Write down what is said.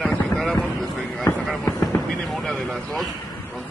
Una vez que entráramos, les sacáramos mínimo una de las dos.